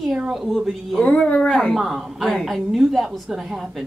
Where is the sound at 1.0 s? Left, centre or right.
Left.